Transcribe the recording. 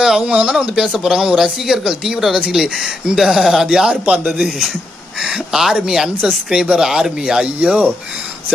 அவங்க தானே வந்து பேச போகிறாங்க. அவங்க ரசிகர்கள், தீவிர ரசிகர்கள். இந்த அது யாருப்பா அந்த army, unsubscriber army, ஐயோ.